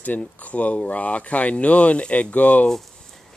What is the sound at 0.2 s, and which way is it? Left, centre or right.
Speech, left.